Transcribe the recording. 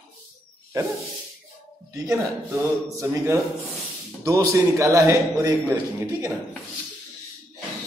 है ना, ठीक है ना। तो समीकरण 2 से निकाला है और 1 में रखेंगे, ठीक है ना।